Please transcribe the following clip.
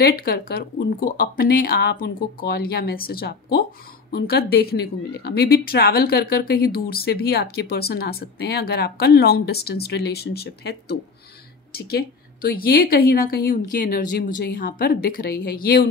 कर कर उनको अपने आप उनको कॉल या मैसेज आपको उनका देखने को मिलेगा। May be travel कर कर कहीं दूर से भी आपके पर्सन आ सकते हैं अगर आपका long distance relationship है तो, ठीक है। तो ये कहीं ना कहीं उनकी एनर्जी मुझे यहाँ पर दिख रही है। ये।